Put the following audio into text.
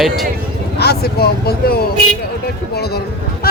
আছে কম বলতে ওটা একটু বড় ধরনের।